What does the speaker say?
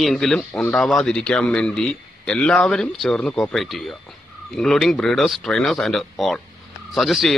എങ്കിലും ഉണ്ടാവാതിരിക്കാൻ വേണ്ടി എല്ലാവരും ചേർന്ന് കോപ്പറേറ്റ് ചെയ്യുക, including breeders, trainers and all. Suggest.